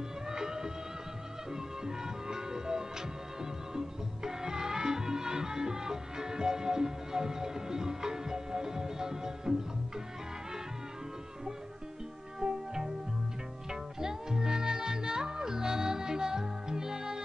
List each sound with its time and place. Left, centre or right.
0.3 s music: centre
12.4 s music: centre
13.7 s music: centre